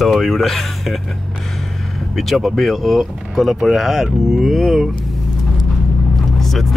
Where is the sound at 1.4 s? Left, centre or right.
Centre.